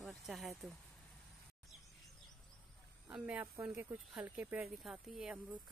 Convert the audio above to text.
अगर चाहे तो। अब मैं आपको इनके कुछ फल के पेड़ दिखाती हूँ। ये अमरूद का।